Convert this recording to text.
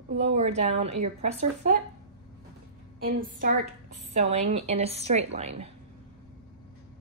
Lower down your presser foot and start sewing in a straight line.